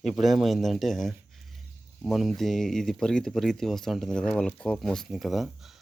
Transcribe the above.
ఇప్పుడు ఏమైందంటే మనం ఇది పరిగెత్తి పరిగెత్తి వస్తూ ఉంటుంది కదా, వాళ్ళకి కోపం వస్తుంది కదా.